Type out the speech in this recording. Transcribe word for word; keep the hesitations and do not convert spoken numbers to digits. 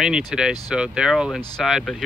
Rainy today, so they're all inside, but here.